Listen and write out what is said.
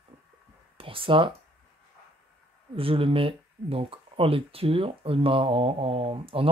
Pour ça, je le mets donc en lecture, en